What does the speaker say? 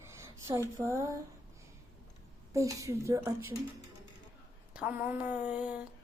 Sayfa 500'ü açın. Tamam, evet.